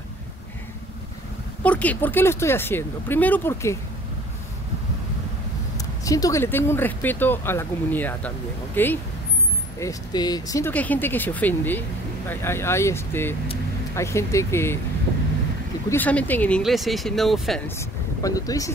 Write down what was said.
¿Por qué? ¿Por qué lo estoy haciendo? Primero porque siento que le tengo un respeto a la comunidad también, ¿ok? Siento que hay gente que se ofende, hay gente que curiosamente en inglés se dice no offense. Cuando tú dices